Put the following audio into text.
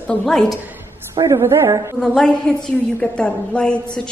The light is right over there. When the light hits you, you get that light.